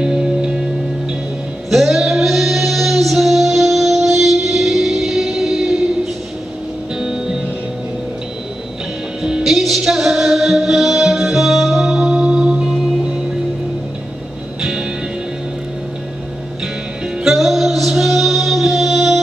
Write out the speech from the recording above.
There is a leaf each time I fall, grows from.